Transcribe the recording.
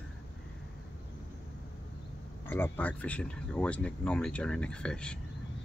I love bag fishing. You always nick, normally generally nick a fish.